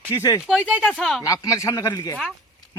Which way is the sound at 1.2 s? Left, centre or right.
Left.